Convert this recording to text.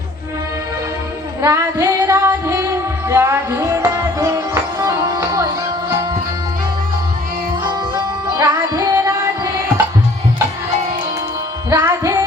Radhe Radhe Radhe Radhe Radhe Radhe Radhe.